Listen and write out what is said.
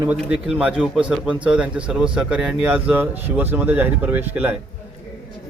मध्ये देखील माजी उपसरपंच, त्यांचे सर्व सहकारी यांनी आज शिवसेनेमध्ये जाहीर प्रवेश केला आहे.